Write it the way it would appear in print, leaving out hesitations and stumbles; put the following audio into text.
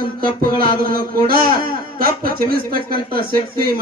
ತಪ್ಪುಗಳಾದ್ರೂ ಕೂಡ ತಪ್ಪು ಕ್ಷಮಿಸ್ತಕ್ಕಂಥ ಶಕ್ತಿ.